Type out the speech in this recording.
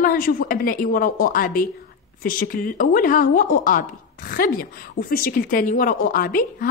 يلا نشوفوا أبنائي ورا OAB. في الشكل الأول ها هو OAB، très bien. وفي الشكل الثاني ورا OAB.